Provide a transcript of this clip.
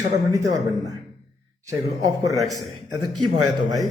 আপনি নিতে পারবেন না, সেগুলো অফ করে রাখছে। এত কি ভয় এত ভাই?